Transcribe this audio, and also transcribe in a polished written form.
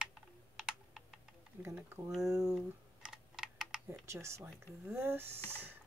I'm going to glue it just like this.